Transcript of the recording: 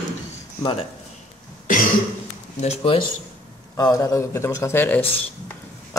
Vale. Después, ahora lo que tenemos que hacer es